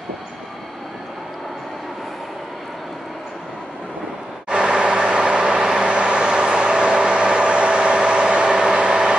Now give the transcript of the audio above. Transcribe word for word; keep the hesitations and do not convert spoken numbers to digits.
(no speech)